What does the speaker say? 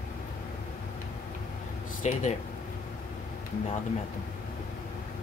Stay there. Mouth them at them.